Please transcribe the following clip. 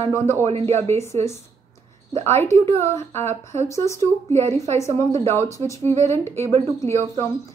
On the all India basis. The iTutor app helps us to clarify some of the doubts which we weren't able to clear from